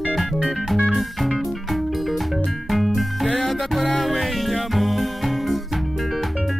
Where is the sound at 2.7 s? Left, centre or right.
Centre.